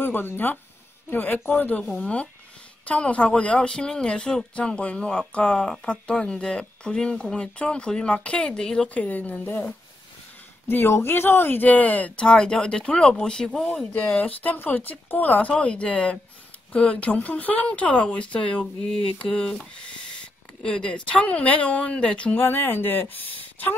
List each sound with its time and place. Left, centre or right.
0.0 s speech: left; by 13.7 s centre
14.0 s speech: left
22.3 s speech: left